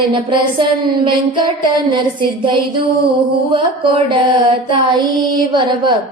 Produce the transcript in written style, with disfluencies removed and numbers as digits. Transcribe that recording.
ಪ್ರಸನ್ನ ವೆಂಕಟ ನರಸಿದ್ದೈದು ಹೂವ ಕೊಡ ತಾಯಿ ವರವ.